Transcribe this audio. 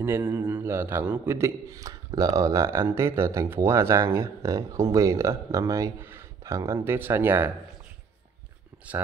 Nên là Thắng quyết định là ở lại ăn Tết ở thành phố Hà Giang nhé. Đấy, không về nữa. Năm nay Thắng ăn Tết xa nhà, xa.